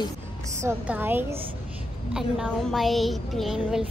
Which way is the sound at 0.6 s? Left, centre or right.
Centre.